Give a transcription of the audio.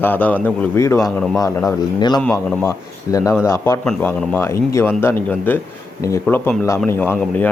அதாவது வந்து உங்களுக்கு வீடு வாங்கணுமா, இல்லைனா நிலம் வாங்கணுமா, இல்லைன்னா வந்து அப்பார்ட்மெண்ட் வாங்கணுமா, இங்கே வந்தால் நீங்கள் குழப்பம் இல்லாமல் நீங்கள் வாங்க முடியும்.